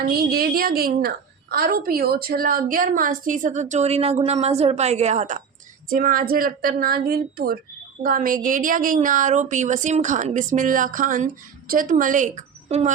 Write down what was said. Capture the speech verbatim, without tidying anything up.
ગેડિયા ગેંગના આરોપીઓ છેલ્લા અગિયાર માસથી સતત ચોરીના ગુનામાં ઝડપાઈ ગયા હતા, જેમાં આજે લખતરના લીલપુર ગામે ગેડિયા ગેંગના આરોપી વસીમ ખાન, બિસ્મિલ્લા ખાન, જત મલેક, ઉંમર.